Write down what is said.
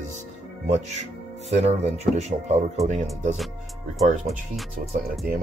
Much thinner than traditional powder coating, and it doesn't require as much heat, so it's not going to damage.